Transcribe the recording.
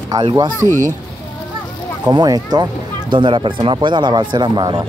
Algo así como esto, donde la persona pueda lavarse las manos.